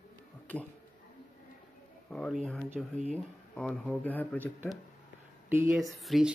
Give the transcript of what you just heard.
Okay, और यहाँ जो है ये ऑन हो गया है projector. TS free.